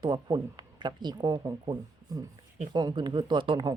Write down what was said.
ตัวคุณกับอีโก้ของคุณอีโก้ของคุณคือตัวตนของ